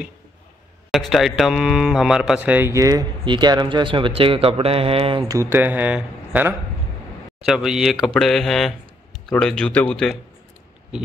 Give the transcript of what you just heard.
Next item हमारे पास है ये क्या रमजा, इसमें बच्चे के कपड़े हैं, जूते हैं, है ना। अच्छा भाई ये कपड़े हैं, थोड़े जूते वूते।